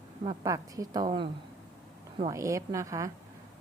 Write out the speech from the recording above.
มาปักที่ตรง หัว F นะคะ